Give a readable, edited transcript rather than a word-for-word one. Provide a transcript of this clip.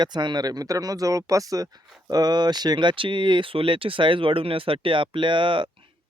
सांगणार आहे. मित्रांनो, जवळपास शेंगाची सोल्याची साईज वाढवण्यासाठी आपल्या.